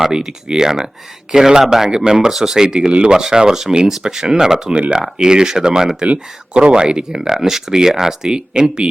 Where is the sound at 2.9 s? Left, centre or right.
Right.